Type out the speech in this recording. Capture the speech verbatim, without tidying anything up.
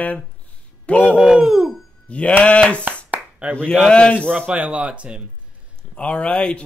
Go home. Yes. All right, we yes. got this. We're up by a lot, Tim. All right.